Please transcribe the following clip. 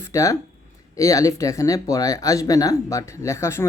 এই আলিফটা এখানে পড়ায় আসবে না, বাট লেখার সময়।